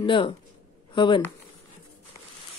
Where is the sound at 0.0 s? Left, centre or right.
Centre.